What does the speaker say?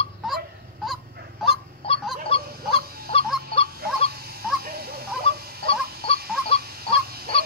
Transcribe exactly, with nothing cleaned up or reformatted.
(no speech)